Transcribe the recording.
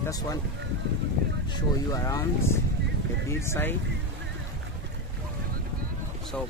Just want to show you around the beach side. So.